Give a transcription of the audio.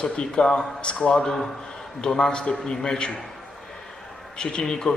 Sa týka skladu do nástepních mečů. Přetivníkovi.